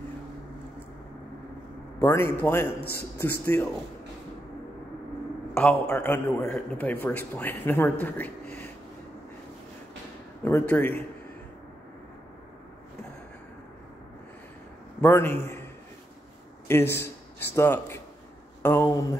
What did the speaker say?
Bernie plans to steal all our underwear to pay for his plan. Number three. Bernie is stuck on.